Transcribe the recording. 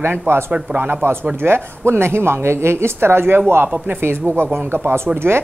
Current password, पुराना password जो है वो नहीं मांगेंगे। इस तरह जो है वो आप अपने फेसबुक अकाउंट का पासवर्ड जो है।